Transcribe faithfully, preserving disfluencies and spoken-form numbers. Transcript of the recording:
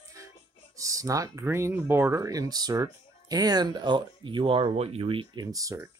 Snot green border insert and a You Are What You Eat insert.